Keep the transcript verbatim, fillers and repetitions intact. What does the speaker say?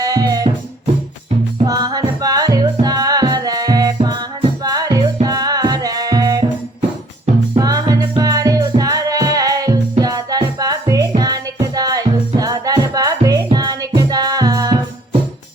پاہن پار اتارے، پاہن پار اتارے، پاہن پار اتارے۔ اچا در بابے نانک دا، اچا در بابے نانک دا۔